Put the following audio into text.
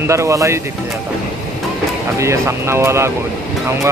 अंदर वाला ही दिख जाता है। अभी ये सामना वाला को दिखाऊंगा।